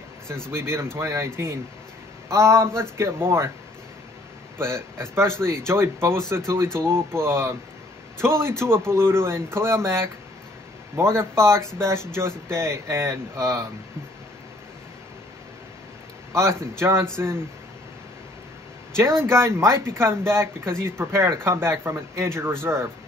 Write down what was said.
Since we beat them 2019. Let's get more. But especially Joey Bosa, Tuli Tuipulotu, and Khalil Mack, Morgan Fox, Sebastian Joseph Day, and Austin Johnson. Jalen Guyton might be coming back because he's prepared to come back from an injured reserve.